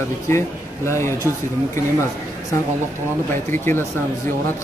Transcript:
Aytadiki, la yajuz deydi, mumkin emas. San Alloh taoloni baytiga kelasan, ziyorat.